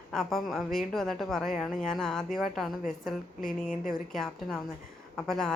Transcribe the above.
അപ്പം വീണ്ടും എന്നിട്ട് പറയുകയാണ്, ഞാൻ ആദ്യമായിട്ടാണ് വെസൽ ക്ലീനിങ്ങിന്റെ ഒരു ക്യാപ്റ്റൻ ആവുന്നത്. അപ്പോൾ.